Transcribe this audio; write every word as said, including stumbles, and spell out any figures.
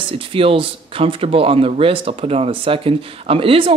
It feels comfortable on the wrist. I'll put it on a second. Um, it is